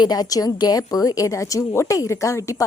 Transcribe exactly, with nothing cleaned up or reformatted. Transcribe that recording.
ஏதாச்சும் கேப்பு, ஏதாச்சும் ஓட்டை இருக்கா எட்டி.